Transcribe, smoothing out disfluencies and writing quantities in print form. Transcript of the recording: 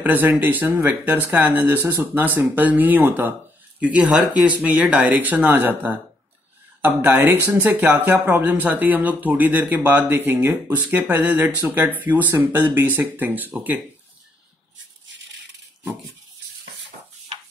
Representation vectors का analysis उतना simple नहीं होता, क्योंकि हर केस में ये डायरेक्शन आ जाता है। अब डायरेक्शन से क्या क्या प्रॉब्लम्स आती है हम लोग थोड़ी देर के बाद देखेंगे। उसके पहले let's look at few simple basic things. Okay.